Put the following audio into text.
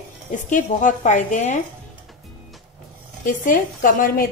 इसके बहुत फायदे हैं। इससे कमर में